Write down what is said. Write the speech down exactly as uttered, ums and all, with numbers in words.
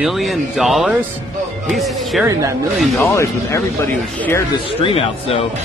Million dollars? He's sharing that million dollars with everybody who shared this stream out. So.